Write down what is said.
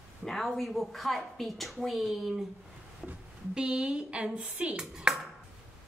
Now we will cut between B and C.